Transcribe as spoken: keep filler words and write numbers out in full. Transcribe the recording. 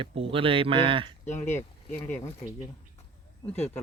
ปู่ก็เลยมา ยังเรียกยังเรียกมันถือยังมันถือต